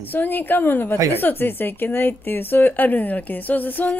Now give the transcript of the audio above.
証人喚問の場って嘘ついちゃいけないっていう、そういうあるわけで、そうそん。